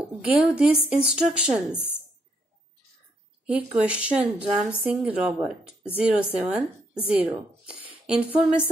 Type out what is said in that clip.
Gave these instructions? He questioned Ramsingh Robert. 070. Information.